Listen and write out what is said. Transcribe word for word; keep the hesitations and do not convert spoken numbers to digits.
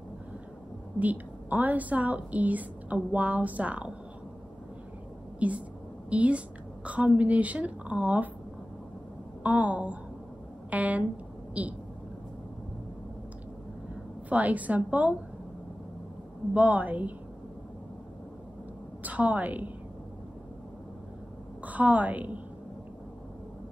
The oi sound is a vowel sound. It is combination of all and e. For example, boy, toy, coy.